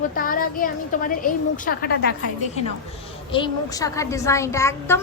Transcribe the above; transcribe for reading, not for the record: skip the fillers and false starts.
তার আগে আমি তোমাদের এই মুখ শাখাটা দেখাই, দেখে নাও। এই মুখ শাখার ডিজাইনটা একদম।